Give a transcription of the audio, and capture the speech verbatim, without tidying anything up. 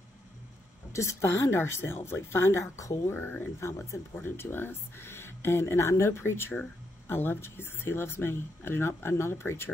just find ourselves, like find our core and find what's important to us. And, and I'm no preacher. I love Jesus. He loves me. I do not, I'm not a preacher.